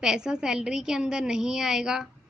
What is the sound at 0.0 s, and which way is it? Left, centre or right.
A woman's voice, centre.